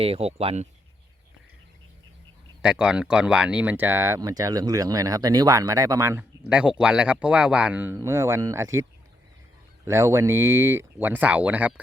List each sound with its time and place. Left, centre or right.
0.0 s speech: right
2.6 s speech: centre
9.8 s speech: centre